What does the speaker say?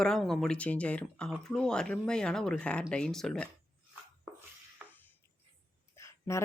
உங்கள் முடி சேஞ்ச் ஆயிரும். அவ்வளோ அருமையான ஒரு ஹேர் டைன்னு சொல்வேன்.